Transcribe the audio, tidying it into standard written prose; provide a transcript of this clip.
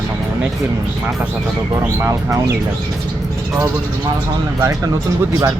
মামা অনেক মাথা সাথা তো গরম, মাল খাওয়ানোই লাগবে। ও বন্ধু, মাল খাওয়ান লাগবে। আরেকটা নতুন বুদ্ধি বার।